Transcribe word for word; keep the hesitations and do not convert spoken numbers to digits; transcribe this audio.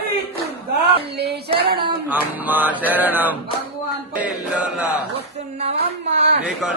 దుర్గా తల్లి శరణం. అమ్మ శరణం. భగవాన్ ఇల్లులా వస్తున్నామమ్మా. నీకు.